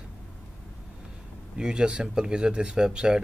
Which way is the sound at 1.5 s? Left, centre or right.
Centre.